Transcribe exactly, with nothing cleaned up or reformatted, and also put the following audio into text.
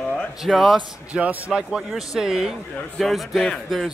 Just, just like what you're saying, There's some there's diff, advantage. there's.